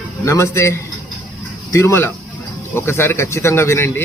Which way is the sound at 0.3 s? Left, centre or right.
Left.